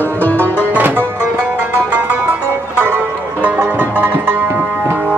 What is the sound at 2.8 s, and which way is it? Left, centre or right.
Music, right.